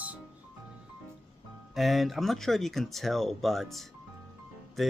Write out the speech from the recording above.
And I'm not sure if you can tell, but the